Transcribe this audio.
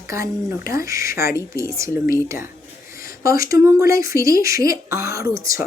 51টা শাড়ি পেয়েছিল মেয়েটা। অষ্টমঙ্গলায় ফিরে এসে আরও 6।